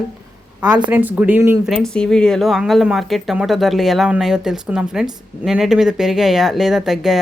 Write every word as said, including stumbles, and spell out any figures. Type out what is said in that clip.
All friends, good evening friends. ఈ వీడియోలో అంగళ్ళ market tomato ధరలు ఎలా ఉన్నాయో తెలుసుకుందాం ఫ్రెండ్స్. నిన్నటి మీద పెరిగాయా లేదా తగ్గాయా?